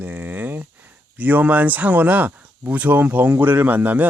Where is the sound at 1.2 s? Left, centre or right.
Right.